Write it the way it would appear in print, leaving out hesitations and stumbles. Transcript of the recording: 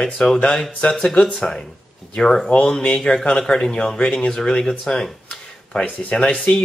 So that's a good sign. Your own major arcana card in your own reading is a really good sign, Pisces. And I see